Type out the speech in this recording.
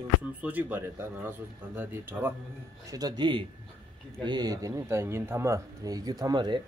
31པ་རེད། ད་ང་རང་ཚོ་ད་ལྟ་འདི་གྲྭ་པ་བཤད་གྲྭ་འདི་དེ་ནི་ད་ཉིན་མཐའ་མ་དེ་ནི་ཡིག་རྒྱུགས་མཐའ་མ་རེད།